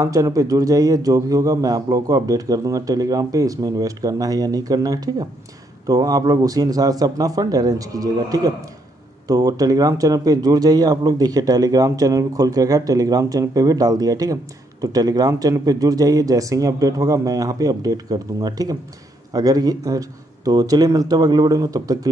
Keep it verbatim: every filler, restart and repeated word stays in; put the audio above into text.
Channel पे जुड़ जाइए, जो भी होगा मैं आप लोगों को अपडेट कर दूंगा टेलीग्राम पे, इसमें इन्वेस्ट करना है या नहीं करना है, ठीक है। तो आप लोग उसी अनुसार से अपना फंड अरेंज कीजिएगा, ठीक है। तो टेलीग्राम चैनल पे जुड़ जाइए आप लोग। देखिए टेलीग्राम चैनल भी खोल के रखा है, टेलीग्राम चैनल पे भी डाल दिया, ठीक है। तो टेलीग्राम चैनल पे जुड़ जाइए, जैसे ही अपडेट होगा मैं यहाँ पे अपडेट कर दूंगा, ठीक है। अगर ये तो चलिए मिलते हैं अगले वीडियो में, तब तक के लिए।